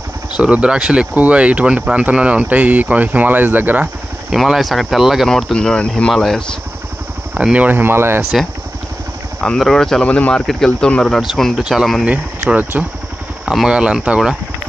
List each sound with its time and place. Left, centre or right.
0.4 s speech: centre
4.3 s speech: centre
5.3 s speech: centre
7.3 s speech: centre; by 8.2 s right
8.2 s speech: centre
9.6 s speech: centre
10.0 s speech: centre
10.4 s speech: centre
12.0 s speech: centre
13.5 s speech: centre